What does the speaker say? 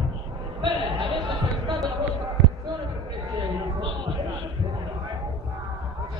Bene, adesso prestate la vostra attenzione perché c'è una sorpresa.